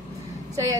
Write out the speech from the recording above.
So yeah,